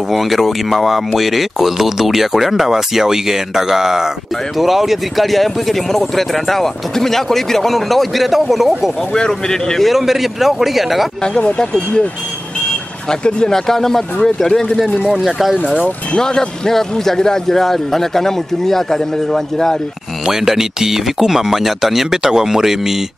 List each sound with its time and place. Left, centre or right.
0.1 s speech: centre
9.3 s a man's voice: centre
9.8 s speech: centre
11.3 s speech: left
13.1 s speech: centre
13.7 s a man's voice: centre
15.2 s speech: centre
15.5 s speech: right
16.2 s a man's voice: centre
20.2 s speech: centre